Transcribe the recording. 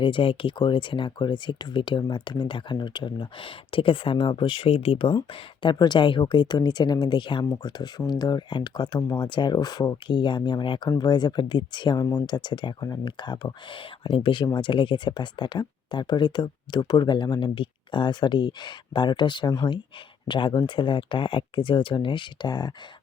যায় কি করেছে না করেছে একটু ভিডিওর মাধ্যমে দেখানোর জন্য। ঠিক আছে, আমি অবশ্যই দিব। তারপর যাই হোক, এই তো নিচে নেমে দেখি আম্মু কত সুন্দর অ্যান্ড কত মজার। উফ কি আমি আমার এখন ভয়েস ওভার দিচ্ছি, আমার মন চাচ্ছে যে এখন আমি খাবো। অনেক বেশি মজা লেগেছে পাস্তাটা। তারপরেই তো দুপুরবেলা মানে সরি ১২টার সময় ড্রাগন ছিল একটা ১ কেজি ওজনের, সেটা।